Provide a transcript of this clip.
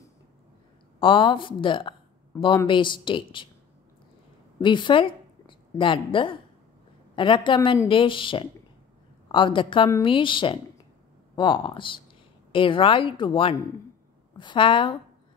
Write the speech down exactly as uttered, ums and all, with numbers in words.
Of the Bombay State. We felt that the recommendation of the commission was a right one, fair.